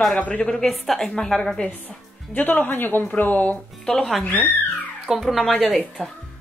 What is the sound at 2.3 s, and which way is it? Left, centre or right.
A woman's voice, left.